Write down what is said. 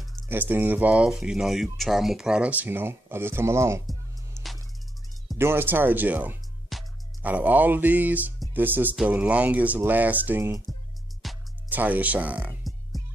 As things evolve, you know, you try more products, you know, others come along. Durance Tire Gel. Out of all of these, this is the longest lasting tire shine.